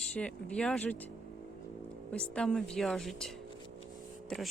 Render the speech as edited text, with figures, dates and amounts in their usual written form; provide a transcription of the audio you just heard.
Ще в'яжуть, ось там і в'яжуть.